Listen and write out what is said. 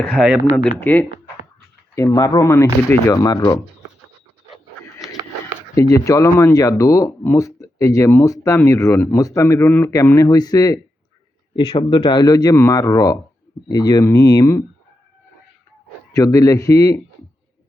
দেখাই আপনাদেরকে। এই মারর মানে হেঁটে যাওয়া, মারর। এই যে চলমান জাদু, এই যে মুস্তামিরুন, মুস্তামিরুন কেমনে হয়েছে? এই শব্দটা হইল যে মারর, এই যে মিম যদি লিখি।